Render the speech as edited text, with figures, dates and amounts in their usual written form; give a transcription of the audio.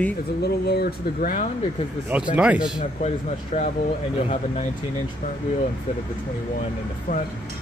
It's a little lower to the ground because the suspension doesn't have quite as much travel, and you'll have a 19-inch front wheel instead of the 21 in the front.